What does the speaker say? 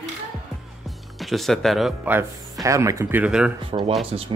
Just set that up. I've had my computer there for a while since we